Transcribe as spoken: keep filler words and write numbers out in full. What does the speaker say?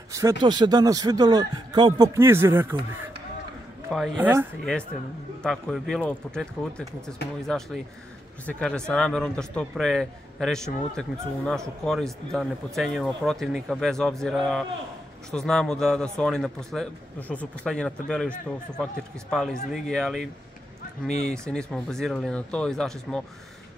Sve to se danas videlo kao po knjizi, rekao bih. Pa jeste, jeste, tako je bilo. Od početka utakmice smo izašli, što se kaže, sa namerom da što pre rešimo utakmicu u našu korist, da ne potcenjujemo protivnika bez obzira što znamo da, da su oni na posle, što su poslednji na tabeli, što su faktički spali iz lige, ali mi se nismo obazirali na to, izašli smo.